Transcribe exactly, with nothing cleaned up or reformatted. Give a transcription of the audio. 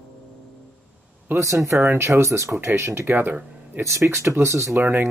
Bliss and Farren chose this quotation together. It speaks to Bliss's learning.